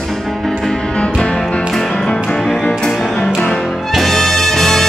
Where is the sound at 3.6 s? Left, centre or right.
Centre.